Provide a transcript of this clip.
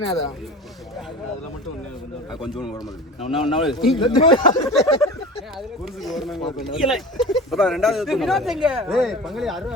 அது கொஞ்சம் ஓரமா இருக்கு. அப்புறம் ரெண்டாவது. ஏய் பங்களி.